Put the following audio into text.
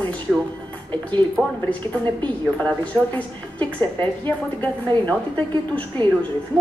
Νησιού. Εκεί λοιπόν βρίσκει τον επίγειο παραδεισό της και ξεφεύγει από την καθημερινότητα και τους σκληρούς ρυθμούς.